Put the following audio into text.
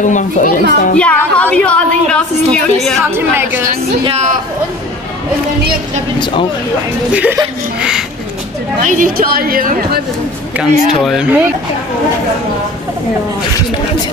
Machen für eure Insta. Ja, Hobby Horsing love you hier. Karte Megas. Ja. Ist auch Richtig toll hier. Ganz toll.